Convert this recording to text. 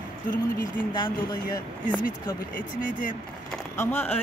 Durumunu bildiğinden dolayı İzmit kabul etmedi. Ama